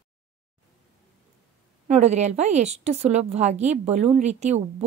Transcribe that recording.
ನೋಡಿದ್ರಿ ಅಲ್ವಾ, ಎಷ್ಟು ಸುಲಭವಾಗಿ ಬಲೂನ್ ರೀತಿ ಉಬ್ಬು.